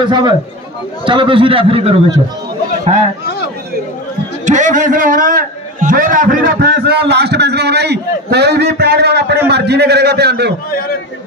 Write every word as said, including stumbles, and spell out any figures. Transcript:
सब चलो तुसी रेफरी करो विच है। जो फैसला होना है, जो रेफरी का फैसला लास्ट फैसला होना ही, कोई भी पहलवान अपनी मर्जी नहीं करेगा, ध्यान दो।